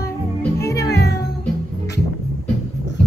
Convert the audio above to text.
Hey, Noelle.